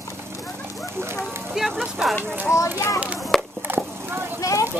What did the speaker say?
Diablo Spanner. O, ie.